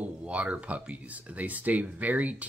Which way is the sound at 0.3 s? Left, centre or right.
Right.